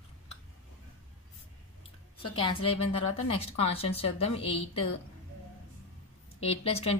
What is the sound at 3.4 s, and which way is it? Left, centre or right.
A woman's voice, centre.